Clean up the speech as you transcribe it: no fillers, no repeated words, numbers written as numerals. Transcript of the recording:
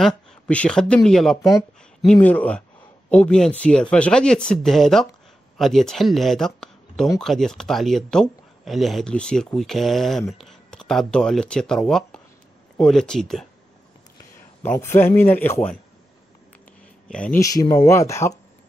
باش يخدم ليا la pompe numéro 1. و bien sûr فاش غادي تسد هذا غادي تحل هذا، donc غادي تقطع ليا الضوء على هاد le circuit كامل، تقطع الضوء على T 3 وعلى T 2. Donc فاهمين الاخوان، يعني schéma واضحة.